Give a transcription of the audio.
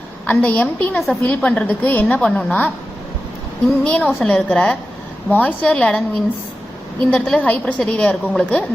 அந்த எம்டினஸை ஃபில் பண்ணுறதுக்கு என்ன பண்ணுன்னா, இந்தியன் ஓஷனில் இருக்கிற மாய்ஸ்சர் லேடன் விண்ட்ஸ், இந்த இடத்துல high pressure area இருக்கும் உங்களுக்கு.